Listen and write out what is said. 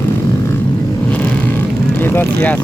มีรถเสีย